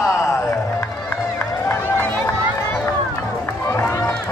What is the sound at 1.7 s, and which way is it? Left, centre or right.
Run, left.